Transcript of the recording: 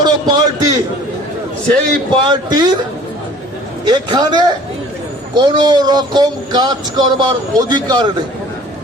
বড় পার্টি, সেই পার্টির এখানে কোন রকম কাজ করবার অধিকার নেই।